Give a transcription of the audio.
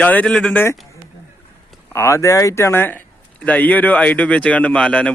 ആദ്യമായിട്ടല്ലേ ഇടണ്ടേ? ആദ്യമായിട്ടാണ് ഇതാ ഈ ഒരു ഐഡിയ ഉപയോഗിച്ച് കണ്ട് മാലാനെ.